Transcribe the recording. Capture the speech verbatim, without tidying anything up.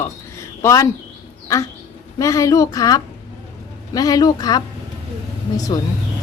ปอน อ่ะ แม่ให้ลูกครับ แม่ให้ลูกครับ ไม่สน